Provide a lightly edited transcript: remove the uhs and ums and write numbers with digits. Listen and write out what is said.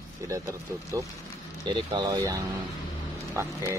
Tidak tertutup. Jadi kalau yang pakai